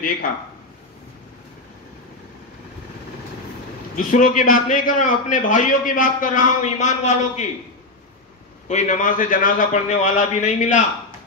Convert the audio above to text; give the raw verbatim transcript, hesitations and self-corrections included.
देखा। दूसरों की बात नहीं कर रहा हूं, अपने भाइयों की बात कर रहा हूं, ईमान वालों की। कोई नमाज जनाजा पढ़ने वाला भी नहीं मिला।